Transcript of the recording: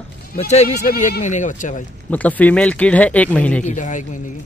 बच्चा है भी इसका भी 1 महीने का बच्चा है भाई। मतलब फीमेल किड है 1 महीने की। हाँ, 1 महीने की।